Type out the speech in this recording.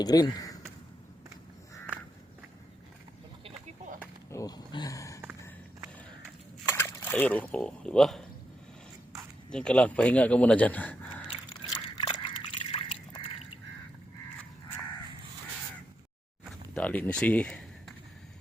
Green. Malaki-laki pa. Oh. Ayun, oh, di ba? Diyan ka lang, pahinga ka muna dyan. Dali ni si.